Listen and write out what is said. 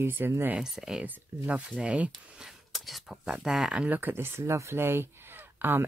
Using this, it is lovely. Just pop that there and look at this lovely.